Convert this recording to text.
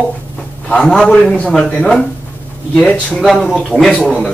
방합을 형성할 때는 이게 천간으로 동에서 올라온다.